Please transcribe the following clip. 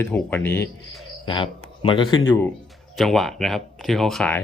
ถูกกว่านี้ นะครับ มันก็ขึ้นอยู่จังหวะนะครับที่เขาขาย